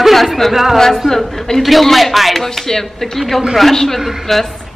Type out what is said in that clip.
Классно, да, классно. Они Kill my eyes. Вообще, такие girl crush в этот раз.